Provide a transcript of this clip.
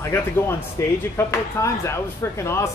I got to go on stage a couple of times. That was freaking awesome.